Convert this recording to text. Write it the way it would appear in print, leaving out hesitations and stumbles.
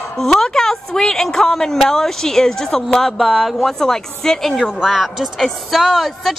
Look how sweet and calm and mellow she is. Just a love bug. Wants to like sit in your lap. Just such